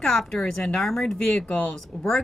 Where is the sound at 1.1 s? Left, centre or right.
Centre.